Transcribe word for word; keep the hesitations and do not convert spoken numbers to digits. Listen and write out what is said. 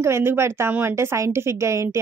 ఎందుకు పెడతాము అంటే సైంటిఫిక్గా ఏంటి?